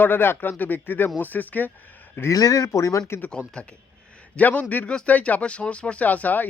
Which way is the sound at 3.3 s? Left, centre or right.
Left.